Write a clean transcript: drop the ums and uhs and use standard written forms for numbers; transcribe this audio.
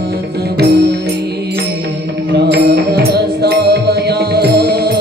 त्रासावया.